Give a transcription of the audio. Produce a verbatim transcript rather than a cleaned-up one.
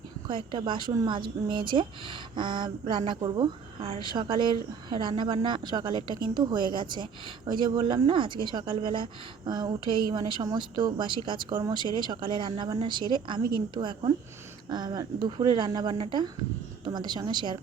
কয়েকটা বাসন মাজ মেজে রান্না করব। আর সকালের রান্নাবান্না সকালেরটা কিন্তু হয়ে গেছে। ওই যে বললাম না, আজকে সকালবেলা উঠেই মানে সমস্ত বাসি কাজকর্ম সেরে সকালে রান্নাবান্না সেরে আমি কিন্তু এখন দুপুরের রান্নাবান্নাটা তোমাদের সঙ্গে শেয়ার।